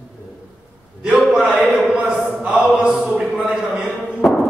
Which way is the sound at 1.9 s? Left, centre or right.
Centre.